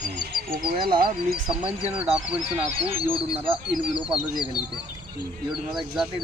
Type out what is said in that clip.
ఒకవేళ మీకు సంబంధించిన డాక్యుమెంట్స్ నాకు 7:30 8 లోపు అందజేయగలిగితే, 7:30 ఎగ్జాక్ట్లీ.